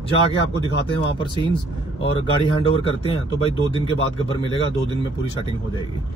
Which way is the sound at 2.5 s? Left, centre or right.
Centre.